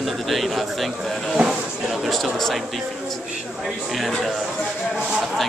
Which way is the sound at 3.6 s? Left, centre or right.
Centre.